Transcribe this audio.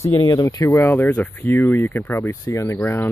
See any of them too well. There's a few you can probably see on the ground.